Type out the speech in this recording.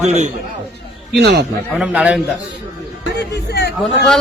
কি নাম আপনার? আমার নাম নারায়ণ দাস। গতকাল।